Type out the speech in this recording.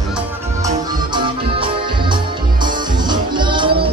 (no speech)